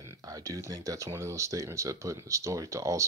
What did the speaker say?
And I do think that's one of those statements that put in the story to also